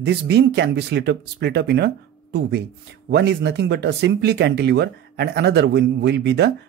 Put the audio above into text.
This beam can be split up in a two way. One is nothing but a simply cantilever and another one will be the